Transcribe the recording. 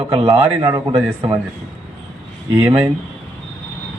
ఒక లారీ నడవకుండా చేస్తామని చెప్పి ఏమైంది?